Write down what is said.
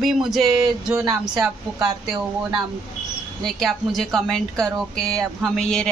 भी मुझे जो नाम से आप पुकारते हो वो नाम लेके आप मुझे कमेंट करो कि अब हमें ये।